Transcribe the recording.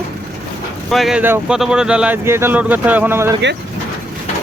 দেখো কত বড় ডালা, আজকে এটা লোড করতে হবে এখন আমাদেরকে।